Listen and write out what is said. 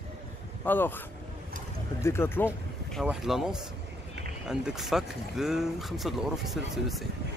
Alors Decathlon ها واحد l'annonce، عندك sac ب 5 الاورو فاصلة 99.